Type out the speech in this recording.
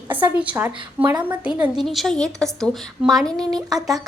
असा विचार मनामध्ये नंदिनीच्या येत असतो. मानिनीने आता.